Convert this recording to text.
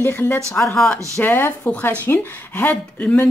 اللي خلات شعرها جاف وخشن. هاد.